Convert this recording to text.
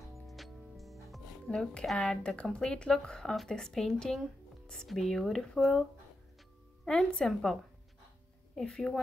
Look at the complete look of this painting. It's beautiful and simple. If you want